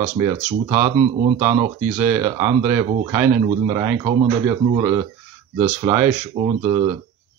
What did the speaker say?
Mehr Zutaten und dann noch diese andere, wo keine Nudeln reinkommen, da wird nur das Fleisch und